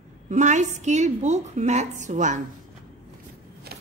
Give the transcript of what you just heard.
My Skill Book Maths 1.